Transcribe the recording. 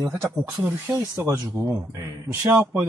살짝 곡선으로 휘어 있어가지고 네. 좀 시야 확보에도.